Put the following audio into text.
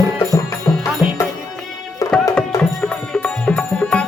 சாமி மிதித்து போக எதுவும் இல்லை. அந்த.